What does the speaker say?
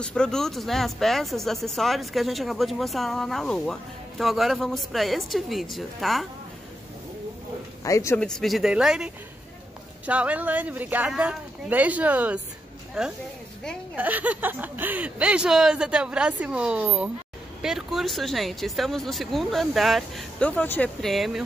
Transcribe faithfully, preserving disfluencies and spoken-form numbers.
Os produtos, né, as peças, os acessórios que a gente acabou de mostrar lá na Lua. Então agora vamos para este vídeo, tá? Aí deixa eu me despedir da Elaine. Tchau, Elaine, obrigada. Tchau, beijos. Hã? Venha. Beijos, até o próximo. Percurso, gente, estamos no segundo andar do Vautier Premium.